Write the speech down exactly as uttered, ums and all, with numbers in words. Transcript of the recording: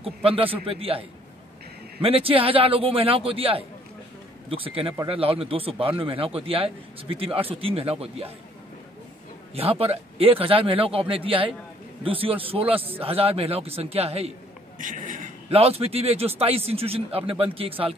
को पंद्रह सौ रुपये दिया है। मैंने छह हजार लोगों महिलाओं को दिया है। दुख से कहना पड़ रहा है, लाहौल में दो सौ बानवे महिलाओं को दिया है, स्पीति में आठ सौ तीन महिलाओं को दिया है। यहाँ पर एक हजार महिलाओं को आपने दिया है, दूसरी ओर सोलह हजार महिलाओं की संख्या है। लाहौल स्पीति में जो सताईस इंस्टीट्यूशन आपने बंद किए एक साल।